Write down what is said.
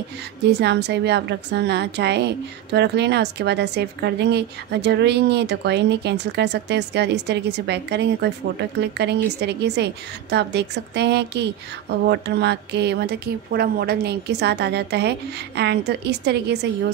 जिस नाम से भी आप रखना चाहे तो रख लेना। उसके बाद सेव कर देंगे और ज़रूरी नहीं है तो कोई नहीं, कैंसिल कर सकते हैं। उसके बाद इस तरीके से बैक करेंगे, कोई फ़ोटो क्लिक करेंगे इस तरीके से, तो आप देख सकते हैं कि वाटर मार्क के मतलब कि पूरा मॉडल नेम के साथ आ जाता है। एंड तो इस तरीके से यूज़।